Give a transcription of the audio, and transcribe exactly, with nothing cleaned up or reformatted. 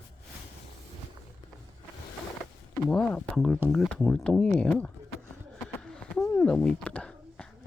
와, 방글방글 동물똥이에요. 음, 너무 이쁘다.